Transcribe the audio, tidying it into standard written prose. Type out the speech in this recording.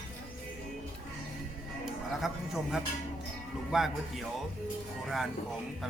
มาแล้วครับคุณผู้ชมครับ ลุงว่าก๋วยเตี๋ยวโบราณของต